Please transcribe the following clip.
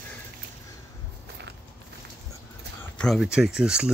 I'll probably take this